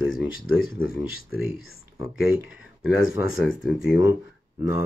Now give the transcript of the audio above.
222 3223, ok? Melhores informações, 31 9.